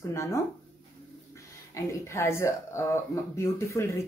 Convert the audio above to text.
తీసుకున్నాను. And it has beautiful rich.